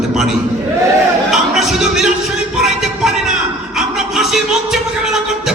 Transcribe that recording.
পারি। আমরা শুধু মিলাদ শরীফ পড়াইতে পারি না, আমরা ফাঁসির মঞ্চে মোকাবেলা করতে।